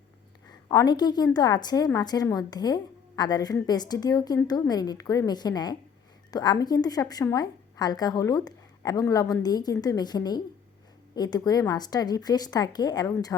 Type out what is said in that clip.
অনেকেই কিন্তু আছে মাছের মধ্যে আদা রসুন পেস্ট দিয়েও কিন্তু ম্যারিনেট করে মেখে নেয়। তো আমি কিন্তু সবসময় হালকা হলুদ এবং লবণ দিয়েই কিন্তু মেখে নেই। এতে করে মাছটা রিফ্রেশ থাকে এবং।